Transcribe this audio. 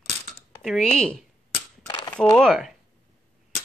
3, 4.